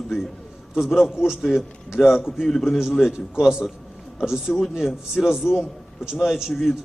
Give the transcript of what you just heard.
Сюди, хто збирав кошти для купівлі бронежилетів, касок. Адже сьогодні всі разом, починаючи від